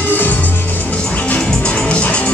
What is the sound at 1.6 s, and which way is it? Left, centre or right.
Music, left.